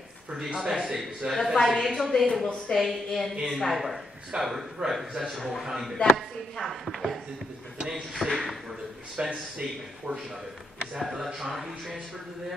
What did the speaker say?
For the expense statement, so that The expense statement. financial data will stay in Skyward. Skyward, right, because that's your whole accounting base. That's the accounting, yes. The financial statement or the expense statement portion of it, is that electronically transferred to there?